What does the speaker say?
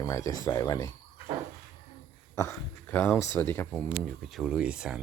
มาจะใส่วันนี้ อ่ะครับสวัสดีครับผมอยู่กับชูลุยอีสาน